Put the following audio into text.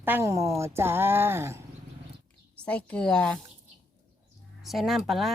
ตั้งหม้อจ้า ใส่เกลือ ใส่น้ำปลาร้า